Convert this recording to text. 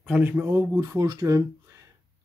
Kann ich mir auch gut vorstellen.